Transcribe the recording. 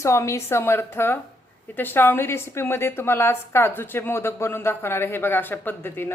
स्वामी समर्थ. इथे श्रावणी रेसिपीमध्ये तुम्हाला आज काजूचे मोदक बनवून दाखवणार आहे. हे बघा, अशा पद्धतीनं.